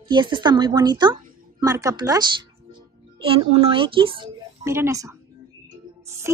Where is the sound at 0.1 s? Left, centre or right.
Centre.